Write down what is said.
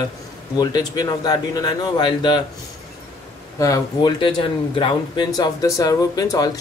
voltage pin of the Arduino Nano, while the voltage and ground pins of the servo pins, all